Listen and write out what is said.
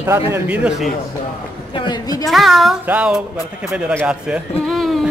Entrate nel video, sì. Entriamo nel video. Ciao! Ciao, guardate che belle ragazze.